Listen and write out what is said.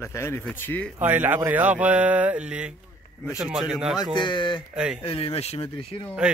لك عيني فد شيء. هاي يلعب رياضة اللي مثل ما قلنا لكم، اي اللي يمشي مدري شنو. اي.